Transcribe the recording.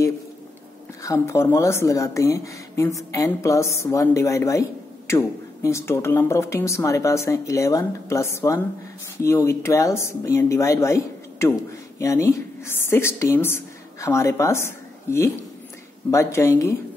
हम फॉर्मूलास लगाते हैं, means n plus 1 divide by 2, means total number of teams हमारे पास है 11 प्लस 1 ये होगी 12 divide by 2, यानी 6 टीम्स हमारे पास ये बच जाएंगी।